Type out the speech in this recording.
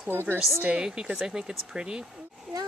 Clover stay because I think it's pretty. No.